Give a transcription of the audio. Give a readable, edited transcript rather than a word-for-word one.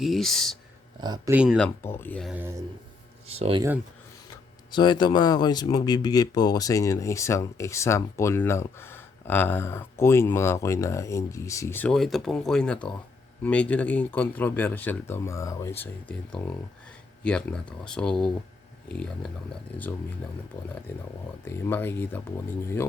Is plain lang po. Yan. So, yun. So, ito mga coins, magbibigay po ako sa inyo ng isang example ng coin, mga coin na NGC. So, ito pong coin na to, medyo naging controversial to mga coins. So, ito itong year na to. So, iyan na lang natin. Zoom in lang na po natin ng konti. Makikita po ninyo yung